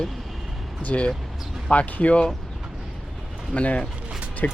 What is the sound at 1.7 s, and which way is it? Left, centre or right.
Speech, left.